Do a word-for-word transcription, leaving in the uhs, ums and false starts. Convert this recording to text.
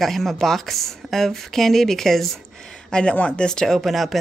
Got him a box of candy because I didn't want this to open up.